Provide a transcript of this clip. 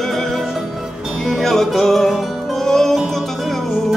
E ela tão pouco te deu.